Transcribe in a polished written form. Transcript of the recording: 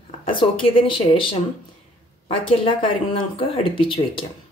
അത് സോക്ക് ചെയ്തതിന് ശേഷം ബാക്കി എല്ലാ കാര്യങ്ങളും നമുക്ക് അടുപ്പിച്ച് വയ്ക്കാം.